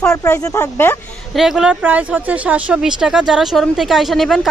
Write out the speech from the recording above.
Offer প্রাইসে থাকবে। Regular price হচ্ছে 720 টাকা। যারা শোরুম থেকে আইসা নেবেন।